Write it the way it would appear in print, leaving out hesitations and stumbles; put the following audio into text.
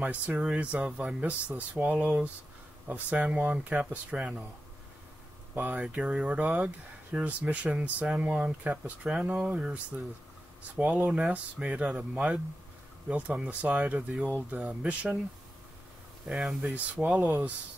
My series of I Miss the Swallows of San Juan Capistrano by Gary Ordog. Here's Mission San Juan Capistrano. Here's the swallow nest made out of mud, built on the side of the old mission. And the swallows